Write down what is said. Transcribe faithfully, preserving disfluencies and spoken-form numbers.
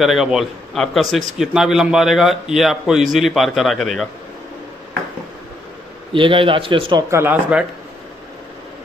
करेगा बॉल। आपका सिक्स कितना भी लंबा रहेगा ये आपको इजीली पार करा के देगा। ये गाइस आज के स्टॉक का लास्ट बैट।